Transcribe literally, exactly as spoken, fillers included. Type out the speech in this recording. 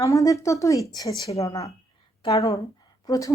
আমাদের তত ইচ্ছে ছিল না, কারণ প্রথম।